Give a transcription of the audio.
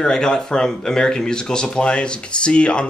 I got from American Musical Supply. As you can see on